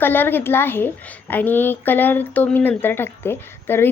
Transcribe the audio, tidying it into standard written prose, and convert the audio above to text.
Colour घेतला आहे आणि कलर तो मी नंतर टाकते. तर.